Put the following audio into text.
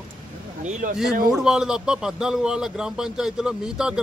ఈ 3 వాళ్ళు తప్ప 14 వాళ్ళ గ్రామ పంచాయతీలో మిగతా.